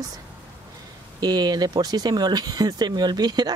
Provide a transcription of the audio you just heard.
Y de por sí se me olvida.